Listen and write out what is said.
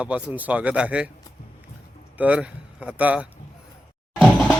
पासून स्वागत आहे. तर आता.